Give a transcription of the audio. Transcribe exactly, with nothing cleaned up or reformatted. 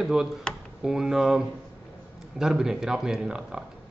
Iedod, un uh, darbinieki ir apmierinātāki.